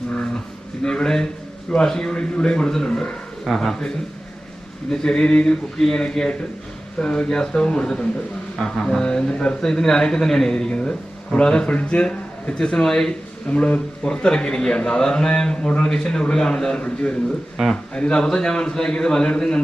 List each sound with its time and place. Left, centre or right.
0.8 s speech: centre
3.4 s speech: centre
4.9 s a man's voice: centre
12.8 s speech: centre
13.5 s speech: left
14.1 s speech: centre
17.6 s speech: centre
17.9 s speech: left
18.3 s speech: centre